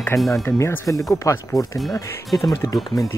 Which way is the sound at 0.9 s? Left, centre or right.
Left.